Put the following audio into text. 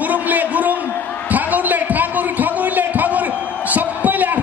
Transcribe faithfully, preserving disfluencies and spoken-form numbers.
गुरुङले गुरुङ, ठाकुरले ठाकुर, ठकुरले ठकुर, सबैले।